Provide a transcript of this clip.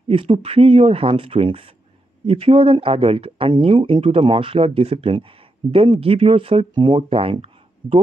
is to free your hamstrings. If you are an adult and new into the martial art discipline, then give yourself more time. Don't